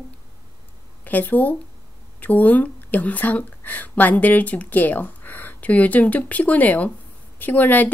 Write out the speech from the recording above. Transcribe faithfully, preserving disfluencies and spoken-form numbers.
계속 좋은 영상 만들어줄게요. 저 요즘 좀 피곤해요. 피곤할.